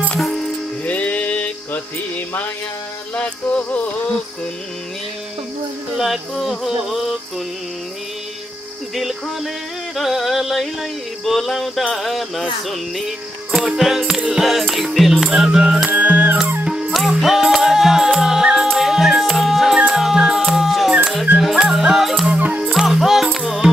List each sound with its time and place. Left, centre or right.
0.8 s music: left
3.2 s music: left
5.9 s a sound: centre
8.9 s music: centre
9.9 s a sound: centre
15.0 s music: centre; by 16.3 s right
16.8 s music: centre